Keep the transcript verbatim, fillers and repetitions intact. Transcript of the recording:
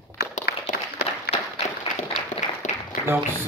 Donc,